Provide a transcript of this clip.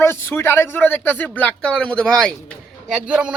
Sweet আরেক জোড়া দেখতেছি ব্ল্যাক কালারের মধ্যে ভাই, এক জোড়া মনে।